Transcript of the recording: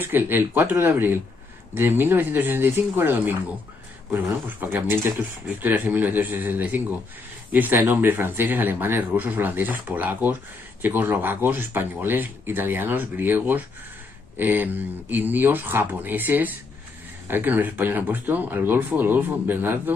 Es que el 4 de abril de 1965 era domingo. Pues bueno, pues para que ambientes tus historias en 1965. Lista de nombres franceses, alemanes, rusos, holandeses, polacos, checoslovacos, españoles, italianos, griegos, indios, japoneses. A ver qué nombres españoles han puesto. Adolfo, Adolfo, Bernardo.